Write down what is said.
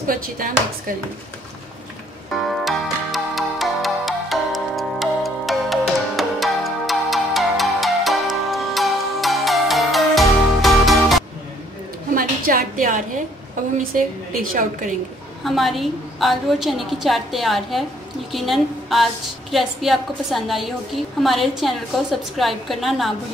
इसको अच्छी तरह मिक्स करेंगे। हमारी चाट तैयार है। अब हम इसे डिश आउट करेंगे। हमारी आलू और चने की चाट तैयार है। यकीनन आज की रेसिपी आपको पसंद आई होगी। हमारे चैनल को सब्सक्राइब करना ना भूलिए।